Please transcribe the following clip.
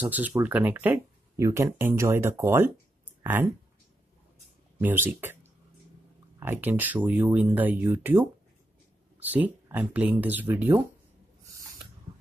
Successful connected. You can enjoy the call and music. I can show you in the YouTube. See, I'm playing this video.